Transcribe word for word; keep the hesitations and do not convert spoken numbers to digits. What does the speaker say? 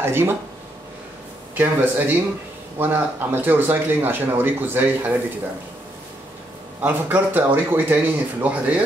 قديمة، كانفاس قديم، وأنا عملت له recycling عشان اوريكم إزاي الحاجات دي تتعمل. أنا فكرت اوريكم إيه تاني في اللوحة ديت.